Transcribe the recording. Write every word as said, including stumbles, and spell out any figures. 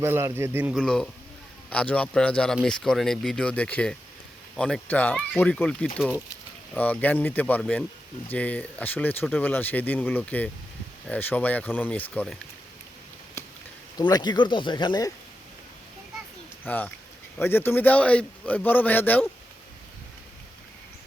বেলার যে দিনগুলো আজও আপনারা যারা মিস করেন, এই ভিডিও দেখে অনেকটা পরিকল্পিত জ্ঞান নিতে পারবেন যে আসলে ছোটোবেলার সেই দিনগুলোকে সবাই এখনও মিস করে। তোমরা কি করতেছো এখানে? হ্যাঁ, ওই যে তুমি দাও, এই ওই বড় ভাইয়া দাও।